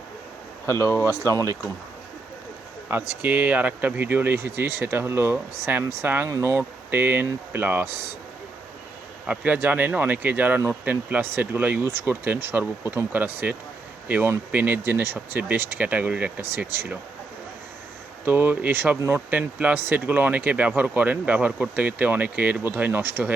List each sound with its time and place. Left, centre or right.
0.7 s speech: left
2.9 s speech: right
9.2 s speech: centre
18.3 s speech: right